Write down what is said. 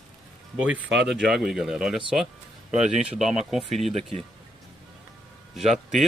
Borrifada de água aí, galera. Olha só, pra gente dar uma conferida aqui. Já